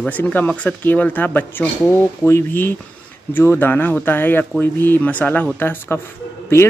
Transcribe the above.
बस इनका मकसद केवल था बच्चों को कोई भी जो दाना होता है या कोई भी मसाला होता है उसका पेड़।